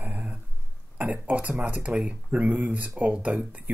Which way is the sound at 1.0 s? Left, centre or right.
Right.